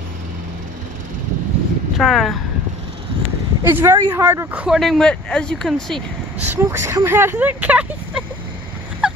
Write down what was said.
It's very hard recording, but as you can see, smoke's coming out of the guy.